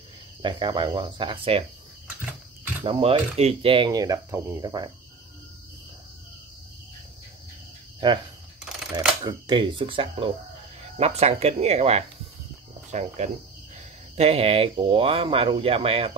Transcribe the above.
Đây các bạn quan sát xem, nó mới y chang như đập thùng các bạn ha, đẹp cực kỳ xuất sắc luôn. Nắp xăng kính nha các bạn, nắp xăng kính, thế hệ của Maruyama.